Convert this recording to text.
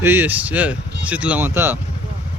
এই এসছে শীতলা মাতা।